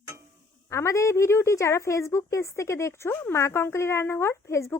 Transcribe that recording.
আমাদের এই ভিডিওটি যারা ফেসবুক পেজ থেকে দেখছো, মা কঙ্কালী রান্নাঘর ফেসবুক।